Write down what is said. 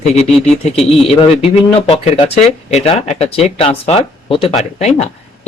থেকে D, D থেকে ই, এভাবে বিভিন্ন পক্ষের কাছে এটা একটা চেক ট্রান্সফার হতে পারে, তাই না?